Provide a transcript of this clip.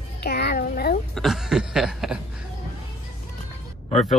I don't know. All right,